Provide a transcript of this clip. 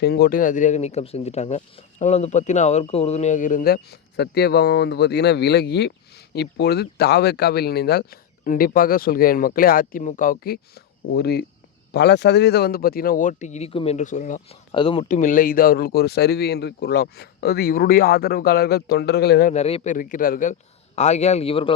செங்கோட்டையன் அதிரடியாக நீக்கம் செஞ்சுட்டாங்க. அதனால் வந்து பார்த்திங்கன்னா அவருக்கு உறுதுணையாக இருந்த சத்யபாமா வந்து பார்த்திங்கன்னா விலகி இப்பொழுது தவெகவில் இணைந்தால் கண்டிப்பாக சொல்கிறேன் மக்களே, அதிமுகவுக்கு ஒரு பல சதவீதம் வந்து பார்த்திங்கன்னா ஓட்டு இடிக்கும் என்று சொல்லலாம். அது மட்டும் இல்லை, இது அவர்களுக்கு ஒரு சரிவு என்று கூறலாம். அதாவது இவருடைய ஆதரவாளர்கள், தொண்டர்கள் என நிறைய பேர் இருக்கிறார்கள். ஆகையால் இவர்கள்.